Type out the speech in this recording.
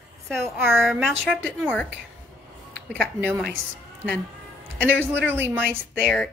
So our mousetrap didn't work. We got no mice, none. And there was literally mice there.